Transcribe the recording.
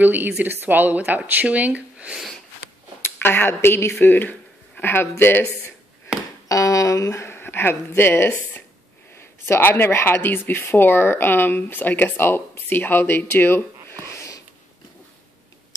Really easy to swallow without chewing. I have baby food. I have this. I have this. So I've never had these before, so I guess I'll see how they do.